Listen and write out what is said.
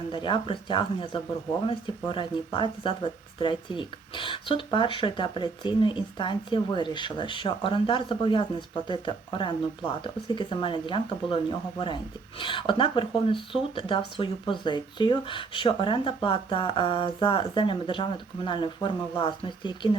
Орендаря про стягнення заборгованості по орендній платі за 23 рік. Суд першої та апеляційної інстанції вирішили, що орендар зобов'язаний сплатити орендну плату, оскільки земельна ділянка була у нього в оренді. Однак Верховний суд дав свою позицію, що орендна плата за землями державної та комунальної форми власності, які не